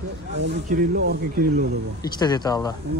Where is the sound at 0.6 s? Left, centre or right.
Right.